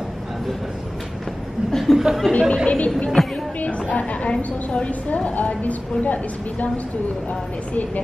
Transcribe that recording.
Maybe we can rephrase. I'm so sorry, sir. This product is belongs to, let's say,